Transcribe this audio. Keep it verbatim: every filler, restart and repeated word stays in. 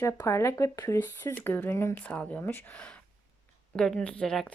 Ve parlak ve pürüzsüz görünüm sağlıyormuş. Gördüğünüz üzere.